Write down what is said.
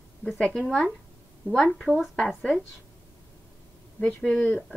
The second one, one cloze passage which will